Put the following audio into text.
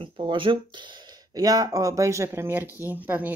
Położył. Ja obejrzę premierki pewnie.